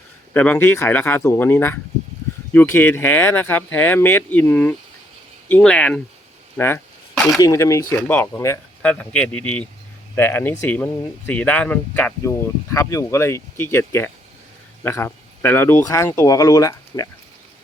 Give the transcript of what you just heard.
แต่บางที่ขายราคาสูงกว่านี้นะ UK แท้นะครับ แท้ made in England นะ จริงๆ มันจะมีเขียนบอกตรงเนี้ย ถ้าสังเกตดีๆ แต่อันนี้สีมันสีด้านมันกัดอยู่ทับอยู่ก็เลยขี้เกียจแกะ นะครับ แต่เราดูข้างตัวก็รู้แล้วเนี่ย